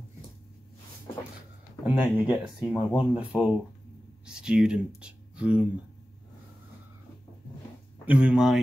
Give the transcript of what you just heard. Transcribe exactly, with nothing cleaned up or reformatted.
And then you get to see my wonderful student room. The room I